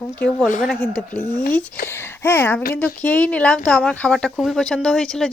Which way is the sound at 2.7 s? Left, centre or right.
Left.